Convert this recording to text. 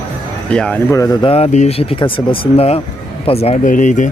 Yani burada da bir hippie kasabasında pazar böyleydi.